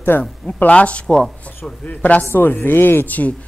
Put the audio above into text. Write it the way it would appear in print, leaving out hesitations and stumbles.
Um plástico, ó. Para sorvete.